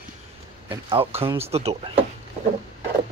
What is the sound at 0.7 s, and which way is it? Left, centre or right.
Speech, centre.